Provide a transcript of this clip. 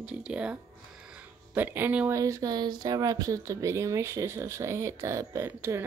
Yeah. But anyways, guys, that wraps up the video. Make sure to subscribe, hit that button, turn.